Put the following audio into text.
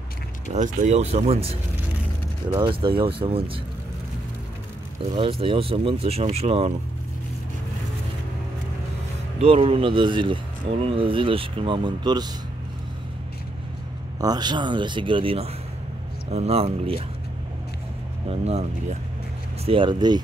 La ăsta iau sămânță. De la ăsta iau sămânță. De la ăsta iau sămânță și am și la anul. Doar o lună de zile. O lună de zile și când m-am întors, așa am găsit grădina. În Anglia. În Anglia. Asta e ardei.